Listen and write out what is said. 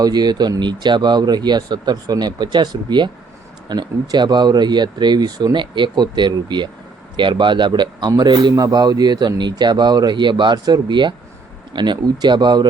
જોઈએ તો નીચા ભાવ રહ્યા 1750 રૂપિયા અને ઊંચા ભાવ રહ્યા 2371 રૂપિયા. ત્યારબાદ આપણે અમરેલીમાં ભાવ જોઈએ તો નીચા ભાવ રહ્યા 1200 રૂપિયા અને ઊંચા ભાવ.